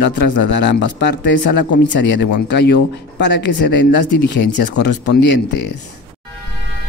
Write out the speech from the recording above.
A trasladar a ambas partes a la comisaría de Huancayo para que se den las diligencias correspondientes.